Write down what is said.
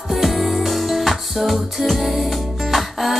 So today I